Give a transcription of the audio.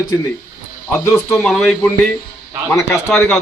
వచ్చింది. అదృష్టం మన వైపు ఉండి మన కష్టానికి.